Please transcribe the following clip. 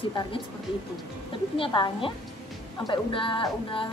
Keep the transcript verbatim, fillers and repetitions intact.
Target seperti itu. Tapi kenyataannya sampai udah udah.